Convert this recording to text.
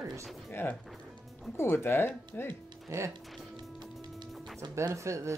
Yeah. I'm cool with that. Hey. Yeah. It's a benefit.